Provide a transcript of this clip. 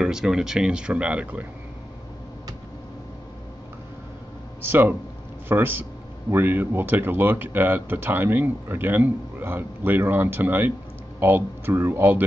Is going to change dramatically. So first, we will take a look at the timing again later on tonight, all through all day.